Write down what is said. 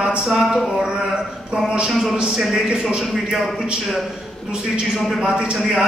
साथ साथ और प्रमोशंस और इससे लेके सोशल मीडिया और कुछ दूसरी चीज़ों पे बातें चली आ।